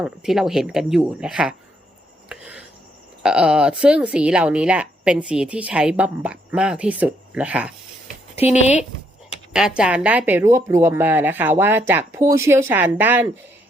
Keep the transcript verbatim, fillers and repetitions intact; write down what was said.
ที่เราเห็นกันอยู่นะคะ เอ่อซึ่งสีเหล่านี้แหละเป็นสีที่ใช้บำบัดมากที่สุดนะคะ ทีนี้ อาจารย์ได้ไปรวบรวมมานะคะว่าจากผู้เชี่ยวชาญด้าน